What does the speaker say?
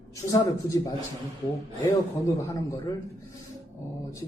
주사를 굳이 맞지 않고 에어건으로 하는 거를 지금.